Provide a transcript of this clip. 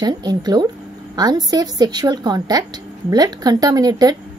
Include unsafe sexual contact, blood contaminated.